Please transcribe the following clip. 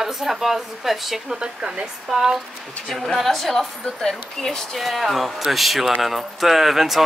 Rozhrabala úplně všechno, teďka nespal, že mu naražela do té ruky ještě. A... No, to je šílené, no. To je Venca.